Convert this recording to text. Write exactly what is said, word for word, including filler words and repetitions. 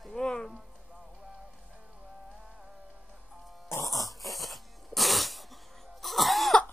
One.